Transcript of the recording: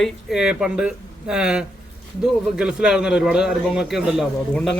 പണ്ട് ഇത് ഗൾഫിലായിരുന്നല്ലോ, ഒരുപാട് അനുഭവങ്ങളൊക്കെ ഉണ്ടല്ലോ. അപ്പോൾ അതുകൊണ്ട്.